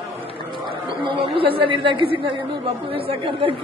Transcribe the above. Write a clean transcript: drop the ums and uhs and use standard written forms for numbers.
¿Cómo vamos a salir de aquí si nadie nos va a poder sacar de aquí?